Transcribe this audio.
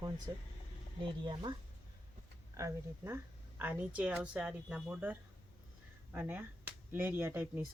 Concept લેરિયામાં આવી રીતના આ નીચે આવશે આ રીતના બોર્ડર અને લેરિયા ટાઈપની.